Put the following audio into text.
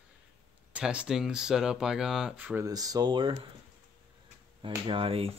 Testing setup I got for this solar. I got a